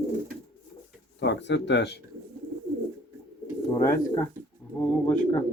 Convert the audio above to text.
Так, це теж турецька голубочка.